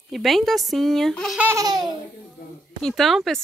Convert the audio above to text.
E bem docinha. Então, pessoal,